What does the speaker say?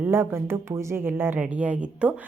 ಎಲ್ಲ ಬಂದು ಪೂಜೆಗೆಲ್ಲ ರೆಡಿಯಾಗಿತ್ತು.